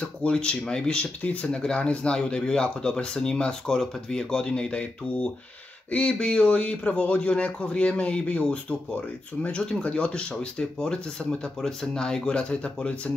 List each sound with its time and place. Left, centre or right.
0.2 s speech: left
6.1 s speech: centre